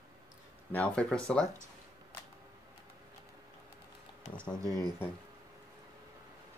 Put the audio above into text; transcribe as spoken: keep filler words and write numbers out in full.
Now if I press select, that's not doing anything.